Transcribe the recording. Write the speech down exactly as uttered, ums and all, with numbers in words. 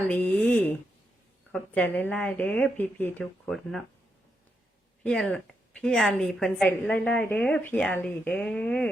ลี ขอบใจหลายๆเด้อพี่ๆทุกคนเนาะ พี่อาพี่อาลีเพิ่นใส่หลายๆเด้อพี่อาลีเด้อ.